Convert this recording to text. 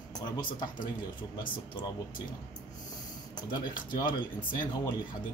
ولا أبص تحت رجلي وأشوف بس التراب والطينة؟ وده الاختيار الإنسان هو اللي بيحدده.